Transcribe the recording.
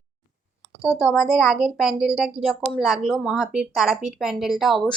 তো তোমাদের আগের প্যান্ডেলটা কীরকম লাগলো, মহাপীঠ তারাপীঠ প্যান্ডেলটা? অবশ্যই।